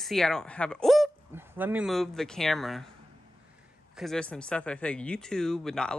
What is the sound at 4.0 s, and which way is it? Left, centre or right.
Speech, centre.